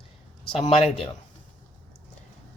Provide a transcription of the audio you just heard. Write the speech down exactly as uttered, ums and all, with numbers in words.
സമ്മാനം കിട്ടിയതാണ്.